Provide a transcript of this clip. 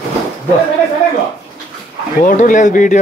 Photo లేదు, video.